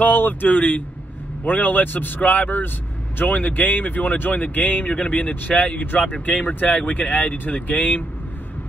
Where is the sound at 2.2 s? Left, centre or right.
Left.